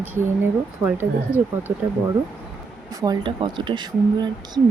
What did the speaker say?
খেয়ে নেব। ফলটা দেখেছো কতটা বড়, ফলটা কতটা সুন্দর আর কি।